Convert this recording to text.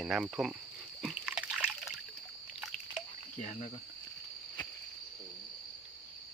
น้ำท่วม เขียนไว้ก่อน